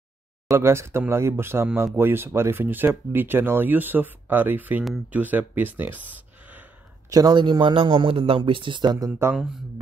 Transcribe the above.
Halo guys, ketemu lagi bersama gue Yusuf Arifin Yusuf di channel Yusuf Arifin Yusuf Bisnis. Channel ini mana ngomong tentang bisnis dan tentang